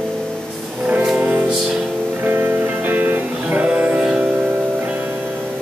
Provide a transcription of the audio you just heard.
Falls hard.